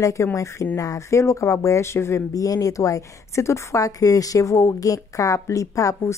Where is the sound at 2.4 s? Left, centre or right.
Left.